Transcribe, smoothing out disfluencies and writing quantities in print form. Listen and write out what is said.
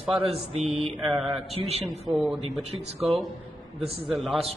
As far as the tuition for the matrics go, this is the last